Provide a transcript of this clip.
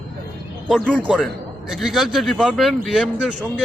Control করেন। Agriculture department ডিএমদের সঙ্গে।